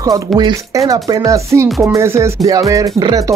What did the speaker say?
Hot Wheels en apenas 5 meses de haber retomado.